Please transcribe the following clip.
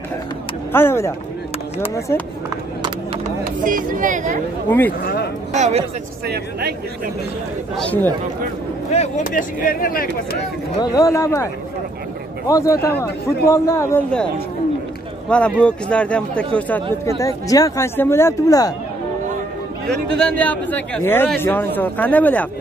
Qanday bo'lyapti? Zo'rmasa? Siz meni? Umid. Shuni. 15 berma like bo'lsa. Bo'laman. Hozir o'taman. Futbolda bo'ldi. Mana bu ho'kizlarni ham bitta ko'rsatib o'tib ketay. Jiyan qanchadan bo'lyapti bular? 7dan deyapmiz aka. Joning sog'. Qanday bo'lyapti?